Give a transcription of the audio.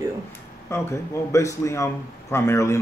Do? Okay, well, basically, I'm primarily an